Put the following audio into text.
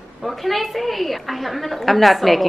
What can I say? I am an old soul. I'm not making